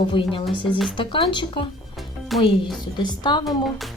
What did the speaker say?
Вийнялася зі стаканчика. Ми її сюди ставимо.